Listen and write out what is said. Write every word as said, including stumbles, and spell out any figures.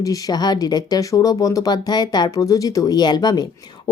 Saha, director Sourav Bandyopadhyay তার প্রযোজিত এই অ্যালবামে।